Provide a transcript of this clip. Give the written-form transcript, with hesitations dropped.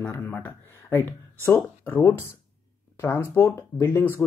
అనమాట. Right. So roads, transport, buildings.